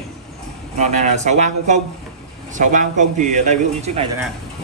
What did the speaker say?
Loạt này là 6300. 6300 thì đây ví dụ như chiếc này chẳng hạn.